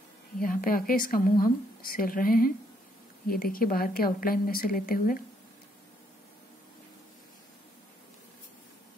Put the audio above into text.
यहाँ पे आके इसका मुंह हम सिल रहे हैं। ये देखिए बाहर के आउटलाइन में से लेते हुए।